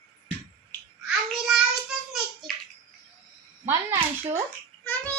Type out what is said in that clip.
आम्ही लावितच नाही ती. म्हण ना अंशू.